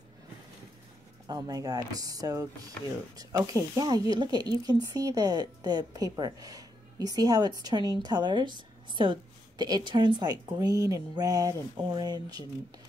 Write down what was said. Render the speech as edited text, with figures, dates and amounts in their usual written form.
Oh my God, so cute. Okay, yeah, you look at, you can see the paper. You see how it's turning colors? So it turns like green and red and orange and